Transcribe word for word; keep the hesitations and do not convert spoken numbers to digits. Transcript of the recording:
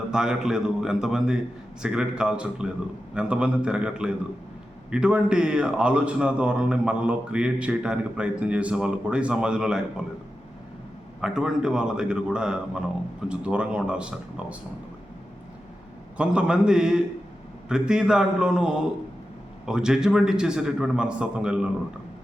తాగట్లేదు, ఎంతమంది సిగరెట్ కాల్చట్లేదు, ఎంతమంది తిరగట్లేదు, ఇటువంటి ఆలోచన ధోరణిని మనలో క్రియేట్ చేయడానికి ప్రయత్నం చేసే వాళ్ళు కూడా ఈ సమాజంలో లేకపోలేదు. అటువంటి వాళ్ళ దగ్గర కూడా మనం కొంచెం దూరంగా ఉండాల్సినటువంటి అవసరం ఉంటుంది. కొంతమంది ప్రతి దాంట్లోనూ ఒక జడ్జిమెంట్ ఇచ్చేసేటటువంటి మనస్తత్వం కలిగిన వాళ్ళు ఉంటారు.